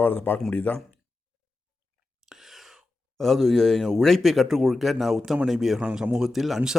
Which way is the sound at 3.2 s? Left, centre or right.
Centre.